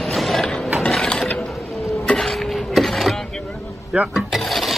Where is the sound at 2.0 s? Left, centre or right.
Centre.